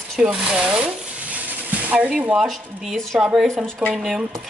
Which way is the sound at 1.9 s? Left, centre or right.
Right.